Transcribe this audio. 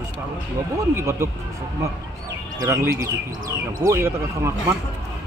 Kiba bun kiba duk ma ki rangli ki juki. Nga buh ïa kata ka thong ha khmat.